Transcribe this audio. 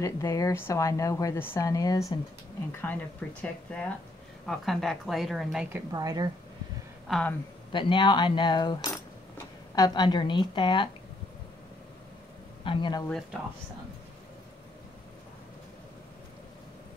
It there so I know where the sun is and kind of protect that. I'll come back later and make it brighter. But now I know up underneath that, I'm going to lift off some.